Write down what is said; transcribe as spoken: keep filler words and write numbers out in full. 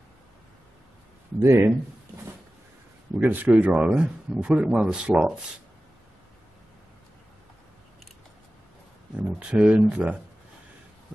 Then we'll get a screwdriver and we'll put it in one of the slots, and we'll turn the